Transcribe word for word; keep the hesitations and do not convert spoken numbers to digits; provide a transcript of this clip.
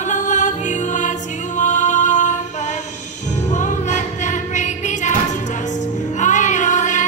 Love you as you are, but won't let them break me down to dust. I know that.